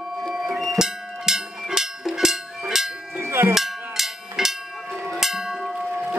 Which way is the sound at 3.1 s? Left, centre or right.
Right.